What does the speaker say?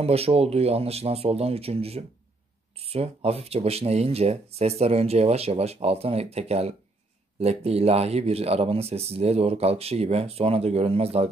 Başı olduğu anlaşılan soldan üçüncüsü hafifçe başını eğince, sesler önce yavaş yavaş, altın tekerlekli ilahi bir arabanın sessizliğe doğru kalkışı gibi, sonra da görünmez.